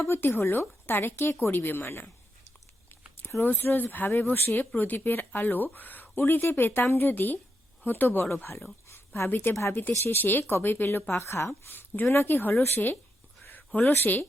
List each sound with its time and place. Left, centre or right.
0.0 s speech: left
3.4 s speech: left
8.9 s a sound: left
9.3 s a woman's voice: left
11.1 s a woman's voice: left
11.7 s speech: left
13.4 s a sound: left
13.7 s speech: left